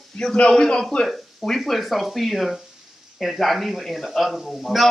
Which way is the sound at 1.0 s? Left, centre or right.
Centre.